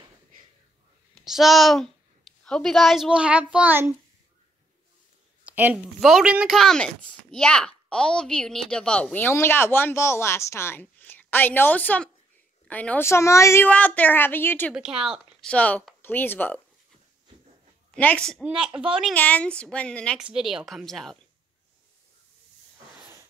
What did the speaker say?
So, hope you guys will have fun. And vote in the comments. Yeah, all of you need to vote. We only got one vote last time. I know some of you out there have a YouTube account, so please vote. Voting ends when the next video comes out.